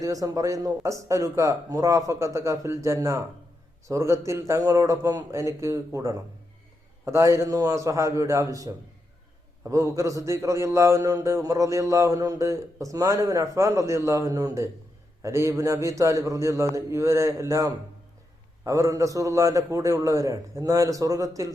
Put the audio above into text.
ദിവസം പറയുന്നു, അസ്അലുക മുറാഫഖതക ഫിൽ ജന്ന, സ്വർഗത്തിൽ തങ്ങളോടൊപ്പം എനിക്ക് കൂടണം. അതായിരുന്നു ആ സ്വഹാബിയുടെ ആവശ്യം. Abubakar Siddique റളിയല്ലാഹുവിനുണ്ട്, Umar റളിയല്ലാഹുവിനുണ്ട്, Usman bin Affan റളിയല്ലാഹുവിനുണ്ട്, Ali Ibnu Abi Talib റളിയല്ലാഹു, ഇവരെ എല്ലാം അവർ റസൂലുള്ളാഹിന്റെ കൂടെയുള്ളവരാണ്. എന്നാൽ സ്വർഗത്തിൽ